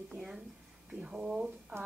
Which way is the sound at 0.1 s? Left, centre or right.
Centre.